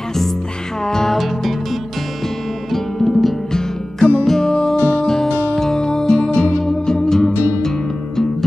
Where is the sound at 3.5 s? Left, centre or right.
Centre.